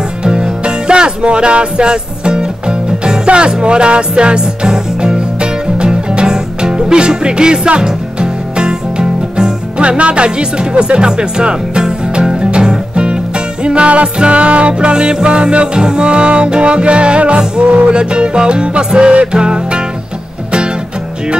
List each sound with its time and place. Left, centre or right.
0.2 s music: right